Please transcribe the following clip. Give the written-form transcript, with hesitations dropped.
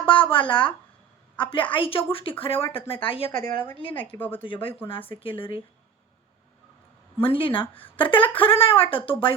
बाबाला आपल्या आईच्या गोष्टी खऱ्या वाटत नाहीत. आई एखाद्या वेळा म्हणली ना की बाबा तुझ्या बायकोनं असं केलं रे म्हणली ना, तर त्याला खरं नाही वाटत. तो बायको.